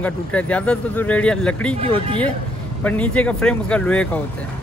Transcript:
का टूटा है। ज़्यादातर तो रेहड़ियाँ लकड़ी की होती है, पर नीचे का फ्रेम उसका लोहे का होता है।